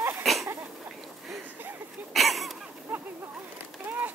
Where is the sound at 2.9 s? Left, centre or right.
Right.